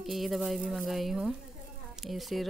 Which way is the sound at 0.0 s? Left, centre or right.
Centre.